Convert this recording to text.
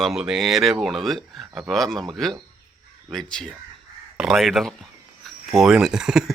നമ്മൾ നേരെ പോണത്. അപ്പോൾ നമുക്ക് വെയിറ്റ് ചെയ്യാം. റൈഡർ പോയാണ്.